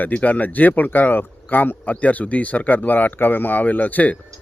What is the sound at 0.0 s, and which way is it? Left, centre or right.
A man's voice, left.